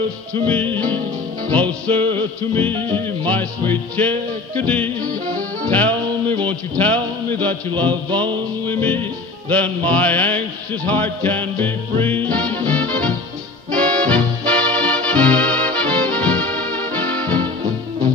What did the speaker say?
To me, closer to me, my sweet chickadee. Tell me, won't you tell me that you love only me? Then my anxious heart can be free.